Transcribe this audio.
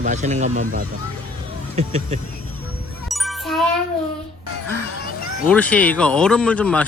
마시는 것만 봐도. 사랑해. 오르시 이거 얼음물 좀 마셔.